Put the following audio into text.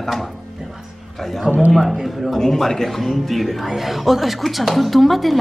Cama. Te vas. Callado. Como un marqués, pero... Como un marqués, como un tigre. Ay, ay. Oh, escucha, tú túmbate en la